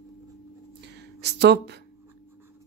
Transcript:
Stop.